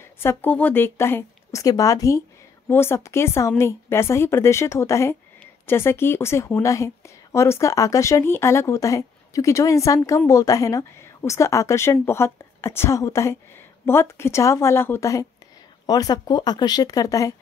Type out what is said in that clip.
सबको वो देखता है, उसके बाद ही वो सबके सामने वैसा ही प्रदर्शित होता है जैसा कि उसे होना है, और उसका आकर्षण ही अलग होता है। क्योंकि जो इंसान कम बोलता है ना, उसका आकर्षण बहुत अच्छा होता है, बहुत खिंचाव वाला होता है और सबको आकर्षित करता है।